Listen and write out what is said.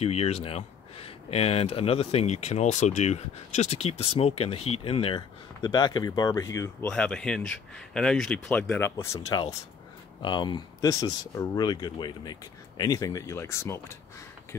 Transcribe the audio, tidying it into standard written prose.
Few years now. And another thing you can also do, just to keep the smoke and the heat in there, the back of your barbecue will have a hinge, and I usually plug that up with some towels. This is a really good way to make anything that you like smoked.